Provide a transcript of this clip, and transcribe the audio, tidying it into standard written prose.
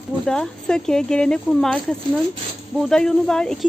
Burada Söke Gelenek Un markasının buğday unu var. 2